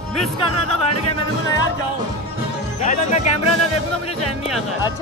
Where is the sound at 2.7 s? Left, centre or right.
Centre.